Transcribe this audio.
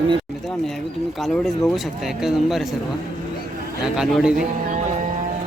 तुम्ही मित्रांनो, यावी तुम्ही कालवडीच बघू शकता, एकच नंबर आहे सर्व या कालवडी बी.